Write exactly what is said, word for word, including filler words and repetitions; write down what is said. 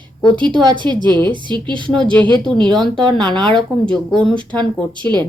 কথিত আছে যে শ্রীকৃষ্ণ যেহেতু নিরন্তর নানা রকম যজ্ঞ অনুষ্ঠান করছিলেন।